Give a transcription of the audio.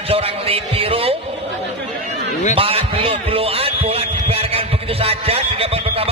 Seorang libero malah belok-belokan, bola dibiarkan begitu saja sehingga poin pertama.